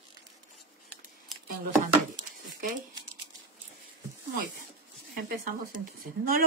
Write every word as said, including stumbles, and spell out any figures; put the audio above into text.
en los anteriores, ¿ok? Muy bien, empezamos entonces. No lo